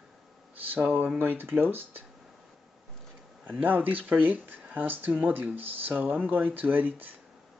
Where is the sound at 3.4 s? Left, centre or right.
Right.